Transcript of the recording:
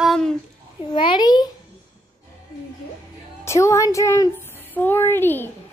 Ready? 240.